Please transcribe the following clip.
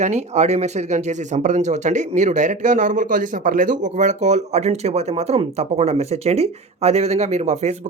కానీ audio message కానీ చేసి సంప్రదించవచ్చండి. మీరు డైరెక్ట్గా నార్మల్ కాల్ చేసినా పర్లేదు. ఒకవేళ కాల్ అటెండ్ చేయకపోతే మాత్రం తప్పకుండా మెసేజ్ చేయండి. అదేవిధంగా మీరు మా ఫేస్బుక్.